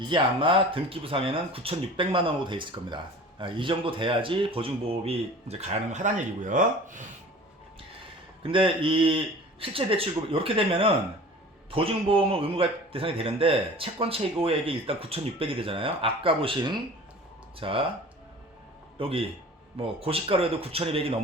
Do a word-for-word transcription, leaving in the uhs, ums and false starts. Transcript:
이게 아마 등기부상에는 구천육백만 원으로 돼 있을 겁니다. 아, 이 정도 돼야지 보증보험이 이제 가능하다는 얘기고요. 근데 이 실제 대출금 이렇게 되면은 보증보험은 의무가입 대상이 되는데 채권 최고액이 일단 구천육백이 되잖아요. 아까 보신 자 여기 뭐 고시가로 해도 구천이백이 넘.